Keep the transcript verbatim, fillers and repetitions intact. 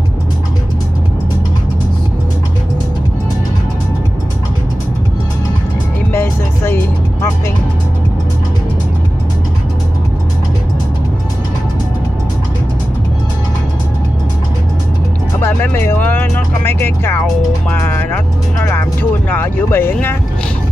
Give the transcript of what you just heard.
Emergency parking. Ở bên Mé Miêu á, nó có mấy cái cầu mà nó nó làm thun ở giữa biển á.